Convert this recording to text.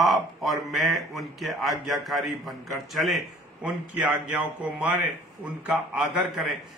आप और मैं उनके आज्ञाकारी बनकर चलें, उनकी आज्ञाओं को मानें, उनका आदर करें।